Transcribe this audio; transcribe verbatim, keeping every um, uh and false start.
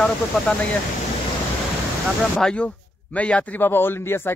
कोई पता नहीं है। राम राम भाइयों, मैं यात्री बाबा ऑल इंडिया।